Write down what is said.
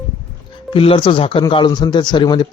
पिल्लरचं झाकण काढून सन त्या सरीमध्ये.